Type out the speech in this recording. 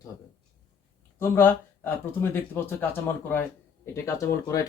হবে। তোমরা প্রথমে দেখতে পাচ্ছ কাঁচামাল ক্রয়, এটা কাঁচামাল ক্রয়।